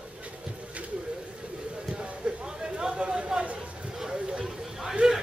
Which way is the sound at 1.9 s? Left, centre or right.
Right.